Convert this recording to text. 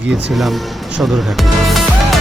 গিয়েছিলাম সদরঘাটে।